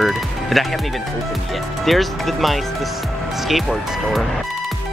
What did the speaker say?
That I haven't even opened yet. There's the skateboard store.